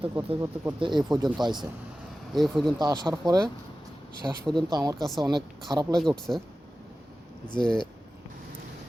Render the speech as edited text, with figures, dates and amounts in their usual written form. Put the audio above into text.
করতে করতে করতে এই পর্যন্ত আইছে। এই পর্যন্ত আসার পরে শেষ পর্যন্ত আমার কাছে অনেক খারাপ লাগে উঠছে যে।